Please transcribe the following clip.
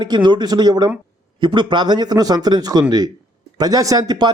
నోటీసులు ఇవ్వడం ఇప్పుడు ప్రాధాన్యతను సంతరించుకుంది. ప్రజాశాంతి.